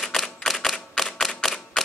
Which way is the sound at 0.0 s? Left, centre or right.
Centre.